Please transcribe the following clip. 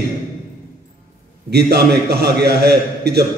गीता में कहा गया है कि जब